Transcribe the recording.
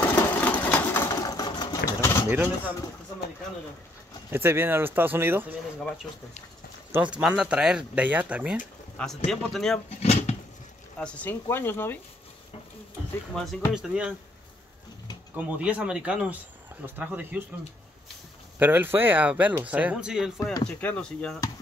Mira, míralo. Este es americano, mira. Este viene a los Estados Unidos. Este viene en gabacho este. Entonces manda a traer de allá también. Hace tiempo tenía, hace 5 años, ¿no vi? Sí, como hace 5 años tenía como 10 americanos. Los trajo de Houston. Pero él fue a verlos allá. Según sí, él fue a chequearlos y ya.